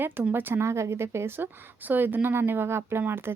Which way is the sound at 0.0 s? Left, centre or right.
Right.